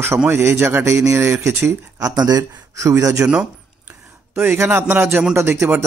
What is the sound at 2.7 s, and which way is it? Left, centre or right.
Speech, right.